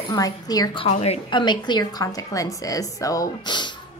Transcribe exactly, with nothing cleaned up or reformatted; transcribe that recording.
My clear colored, uh, my clear contact lenses. So.